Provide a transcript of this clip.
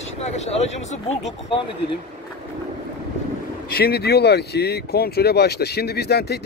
Şimdi arkadaşlar aracımızı bulduk. Devam edelim. Şimdi diyorlar ki kontrole başla. Şimdi bizden tek